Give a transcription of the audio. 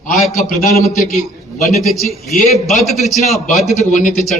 ఆ యొక్క ప్రధానమంత్రికి వన్నె తెచ్చి ఏ బాధ్యతలు ఇచ్చినా ఆ బాధ్యతకు వన్నె తెచ్చాడు.